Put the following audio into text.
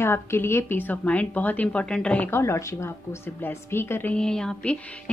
आपके लिए piece of mind बहुत इंपॉर्टेंट रहेगा और लॉर्ड शिवा आपको उससे ब्लेस भी कर रहे हैं यहाँ पे।